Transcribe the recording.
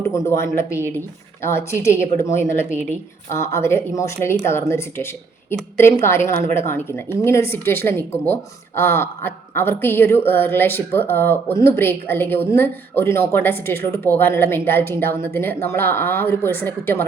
കൊണ്ടുപോകാനുള്ള പേടി, ചീറ്റ് ചെയ്യപ്പെടുമോ എന്നുള്ള പേടി, അവർ ഇമോഷണലി തകർന്നൊരു സിറ്റുവേഷൻ. ഇത്രയും കാര്യങ്ങളാണ് ഇവിടെ കാണിക്കുന്നത്. ഇങ്ങനെ ഒരു സിറ്റുവേഷനിൽ നിൽക്കുമ്പോൾ അവർക്ക് ഈ ഒരു റിലേഷൻഷിപ്പ് ഒന്ന് ബ്രേക്ക് അല്ലെങ്കിൽ ഒന്ന് ഒരു നോ കോണ്ടാക്ട് സിറ്റുവേഷനിലോട്ട് പോകാനുള്ള മെൻറ്റാലിറ്റി ഉണ്ടാവുന്നതിന് നമ്മൾ ആ ഒരു പേഴ്സണെ കുറ്റം.